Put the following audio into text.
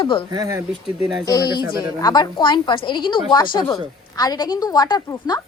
হ্যাঁ হ্যাঁ, বৃষ্টির দিন আইছে। এই যে আবার কয়েন পার্স, এটা কিন্তু ওয়াশেবল আর এটা কিন্তু ওয়াটারপ্রুফ না?